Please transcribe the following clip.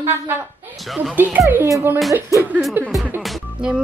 もうでかいんよ、この人。ね。